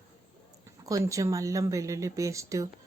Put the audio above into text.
కొంచెం అల్లం వెల్లుల్లి పేస్టు.